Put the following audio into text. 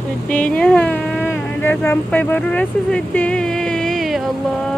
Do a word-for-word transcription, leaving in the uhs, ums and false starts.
Sedihnya. Dah sampai baru rasa sedih. Ya Allah.